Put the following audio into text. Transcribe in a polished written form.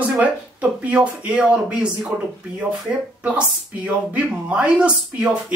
है तो P of A और B is equal to P of A plus P of B minus P of A।